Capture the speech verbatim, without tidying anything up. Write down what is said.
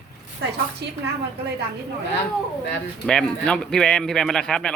ใส่ choc chip นะ มันก็เลยดำนิดหน่อย แบมแบม แบมน้องพี่แบมพี่แบมมาแล้วครับเนี่ย